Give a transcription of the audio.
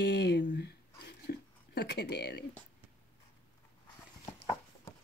Look at Ellie.